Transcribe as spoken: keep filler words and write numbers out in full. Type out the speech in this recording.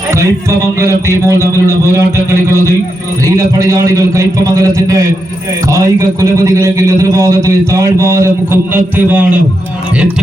കയ്പമംഗലം ടീമുകൾ തമ്മിലുള്ള പോരാട്ടം കളിക്കുന്നത്. നീലപ്പടയാളികൾ കയ്പമംഗലത്തിന്റെ കായിക കുലപതികളെങ്കിൽ എതിർഭാഗത്ത് താഴ്വാരം കുന്നത്തുപാടം.